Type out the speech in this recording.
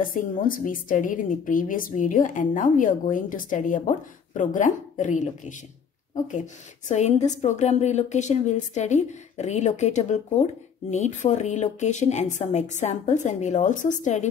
Addressing modes we studied in the previous video, and now we are going to study about program relocation. Okay, so in this program relocation, we'll study relocatable code, need for relocation and some examples, and we'll also study